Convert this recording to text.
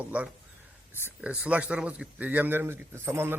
Oldular. Sılaçlarımız gitti, yemlerimiz gitti, samanlarımız.